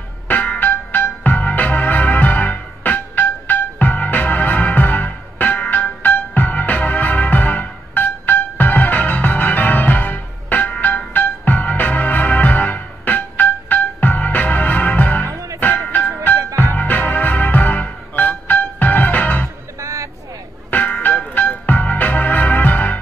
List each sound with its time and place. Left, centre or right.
0.3 s music: left
15.2 s music: right
15.6 s music: left
19.8 s vehicle: right
20.7 s music: left